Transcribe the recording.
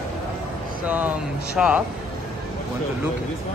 Some shop. Want to look.